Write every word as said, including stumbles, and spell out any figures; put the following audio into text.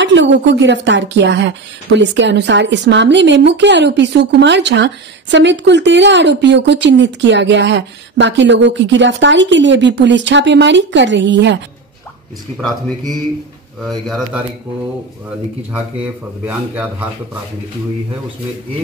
आठ लोगों को गिरफ्तार किया है। पुलिस के अनुसार इस मामले में मुख्य आरोपी सुकुमार झा समेत कुल तेरह आरोपियों को चिन्हित किया गया है। बाकी लोगों की गिरफ्तारी के लिए भी पुलिस छापेमारी कर रही है। इसकी प्राथमिकी ग्यारह तारीख को निक्की झा के फर्द बयान के आधार पर प्राथमिकी हुई है। उसमें एक।